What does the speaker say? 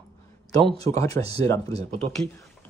Então, se o carro tivesse zerado, por exemplo, eu tô aqui.